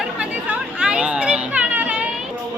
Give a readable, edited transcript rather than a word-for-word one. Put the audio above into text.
मध्ये जाऊन आईस्क्रीम खाणार आहे.